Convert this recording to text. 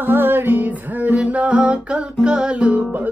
पहाडी झरना कलकल।